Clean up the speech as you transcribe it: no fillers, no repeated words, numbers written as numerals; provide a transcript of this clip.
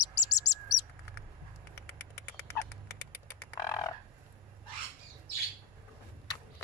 (no speech)